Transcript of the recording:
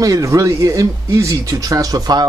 Made it really easy to transfer files.